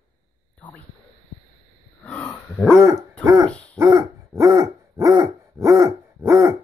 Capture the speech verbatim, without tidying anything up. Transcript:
Toby. Toby.